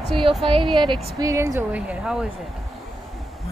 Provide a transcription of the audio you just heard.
So your 5-year experience over here, how is it?